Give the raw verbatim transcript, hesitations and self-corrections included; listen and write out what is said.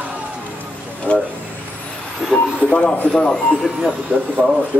Ouais. C'est pas grave, c'est pas grave, tu t'es fait finir tout seul, c'est pas grave.